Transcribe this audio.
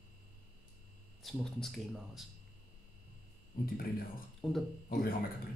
Das macht uns Gamer aus. Und die Brille auch. Aber wir haben ja keine Brille.